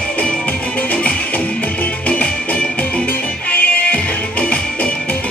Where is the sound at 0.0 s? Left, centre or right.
Left.